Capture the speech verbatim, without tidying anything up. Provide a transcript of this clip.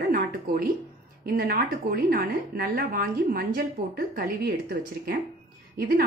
நாட்டுக்கோழி. இந்த நாட்டுக்கோழி நான் நல்லா வாங்கி மஞ்சள் போட்டு கழுவி எடுத்து வச்சிருக்கேன். இது.